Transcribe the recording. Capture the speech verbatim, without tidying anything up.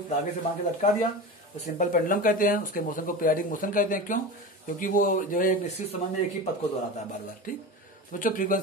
धागे से बांध के लटका दिया तो सिंपल पेंडुलम कहते हैं। उसके मोशन को पीरियडिक मोशन कहते हैं। क्यों? क्योंकि वो जो है एक निश्चित समय में एक ही पथ को दोहराता है बार बार, ठीक। तो बच्चों फ्रीक्वेंसी।